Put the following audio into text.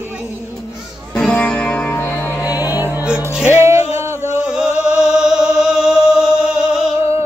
The king of the road.